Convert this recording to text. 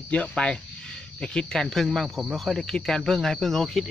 เยอะไป ไปคิดแทนผึ้งบ้างผมไม่ค่อยได้คิดแทนผึ้งให้ผึ้งเขาคิด